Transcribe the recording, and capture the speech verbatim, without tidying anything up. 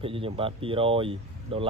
ភរិយាខ្ញុំបាទពីររយដុល្លារ។